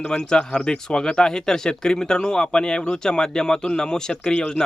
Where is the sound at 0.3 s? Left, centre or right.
Left.